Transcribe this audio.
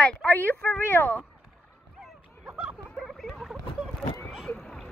Are you for real?